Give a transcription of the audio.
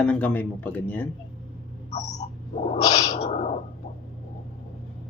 Ng kamay mo pa ganyan.